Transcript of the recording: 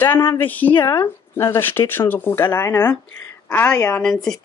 Dann haben wir hier, also das steht schon so gut alleine, Aya nennt sich